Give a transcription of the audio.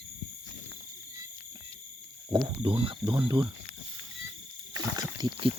โอ้โดนครับโดนโดน ติดครับติดติด